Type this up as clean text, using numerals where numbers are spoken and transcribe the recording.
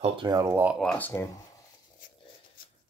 Helped me out a lot last game.